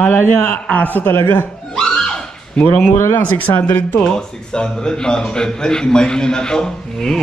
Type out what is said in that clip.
Akala niya aso talaga. Murang-mura lang, 600 to. Oh, 600 mga kapet friend, i-mine nyo na to.